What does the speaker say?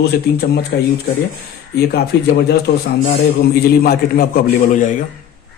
2 से 3 चम्मच का यूज करिए। ये काफ़ी ज़बरदस्त और शानदार है, ईजिली मार्केट में आपको अवेलेबल हो जाएगा।